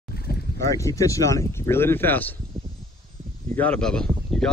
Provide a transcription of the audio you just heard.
All right, keep tension on it. Keep reeling in fast. You got it, Bubba. You got